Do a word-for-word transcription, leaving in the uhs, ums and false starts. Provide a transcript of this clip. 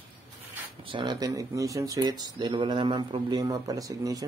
Buksan natin ignition switch dahil wala naman problema pala sa ignition.